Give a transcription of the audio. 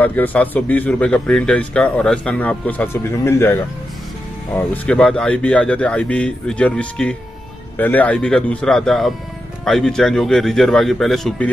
बात करें 720 रुपये का प्रिंट है इसका और राजस्थान में आपको 720 में मिल जाएगा। और उसके बाद IB आ जाते हैं, IB reserve whisky. पहले IB का दूसरा आता, अब IB change हो गया, रिजर्व आ गई। पहले सुपीरियर।